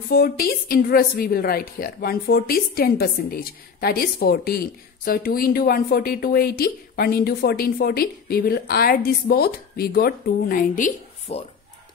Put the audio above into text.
140's interest we will write here. 140 is 10 percentage, that is 14. So 2 into 140, 280, 1 into 14, 14. We will add this both, we got 294.